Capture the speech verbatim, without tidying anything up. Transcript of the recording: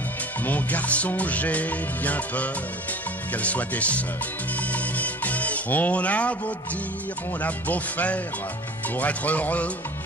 Mon garçon, j'ai bien peur qu'elles soient tes sœurs. On a beau dire, on a beau faire pour être heureux.